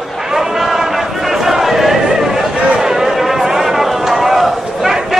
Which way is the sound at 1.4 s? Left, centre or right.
Centre.